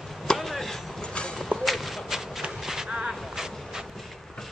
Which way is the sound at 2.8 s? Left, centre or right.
Right.